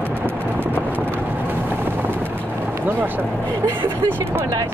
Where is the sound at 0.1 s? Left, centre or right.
Right.